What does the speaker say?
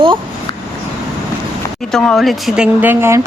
Dito nga ulit si Dengdeng. Ayan.